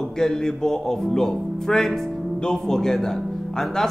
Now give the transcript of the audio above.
Forget labor of love. Friends, don't forget that. And that's